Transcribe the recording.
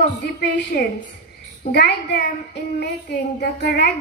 Of the patients. Guide them in making the correct